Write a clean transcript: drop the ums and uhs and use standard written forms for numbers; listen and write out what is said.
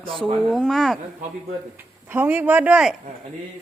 สูงมาก นั้นท้องบิ๊กเบิร์ด ท้องบิ๊กเบิร์ดด้วย อันนี้